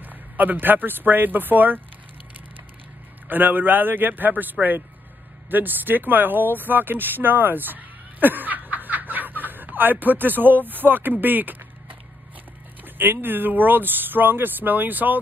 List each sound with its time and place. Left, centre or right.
0.0 s speech: right
3.3 s speech: right